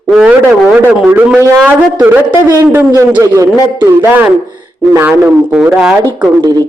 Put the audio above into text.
ஓட ஓட முழுமையாக துரத்த வேண்டும் என்ற எண்ணத்தில்தான் நானும் போராடி கொண்டிருக்கிறேன்.